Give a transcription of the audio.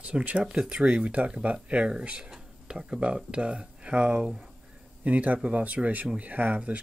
So in chapter 3, we talk about errors, talk about how any type of observation we have, there's